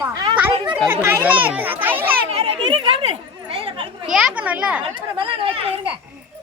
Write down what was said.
கேட்கணும்ல. இருங்க.